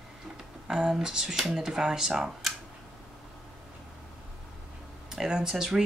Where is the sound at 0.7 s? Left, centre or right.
Centre.